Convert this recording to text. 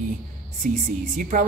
cc's. You'd probably